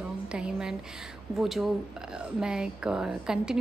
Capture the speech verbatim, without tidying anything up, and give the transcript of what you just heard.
Long time and वो जो uh, मैं एक कंटिन्यू।